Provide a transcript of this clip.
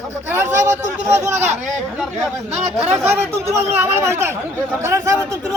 कराड साहेब, तुमची बाजू नका. नाही, कराड साहेब, तुमची बाजू आम्हाला माहित आहे. कराड साहेब, तुमची.